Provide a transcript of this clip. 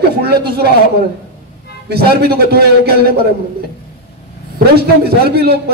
फुडलो दुसरो आहा मरे, विचारपी तुका तुवें हें केल्लें मरे म्हणून. प्रश्न विचारपी लोक.